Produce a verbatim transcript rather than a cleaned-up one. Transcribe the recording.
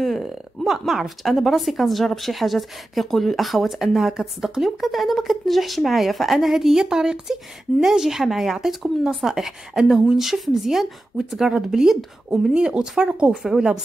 ما ما عرفت، أنا براسي كنجرب شي حاجات كيقولوا الأخوات انها كتصدق لهم، كذا أنا ما كتنجحش معايا. فأنا هذه هي طريقتي الناجحة معايا، عطيتكم النصائح انه ينشف مزيان ويتقرد باليد ومني وتفرقوه في علب.